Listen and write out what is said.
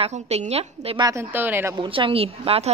Không tính nhá. Đây ba thân tơ này là 400.000, ba thân.